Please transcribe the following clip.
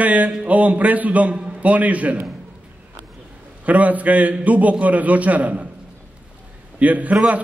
Je ovom presudom ponižena. Hrvatska je duboko razočarana, jer Hrvatsku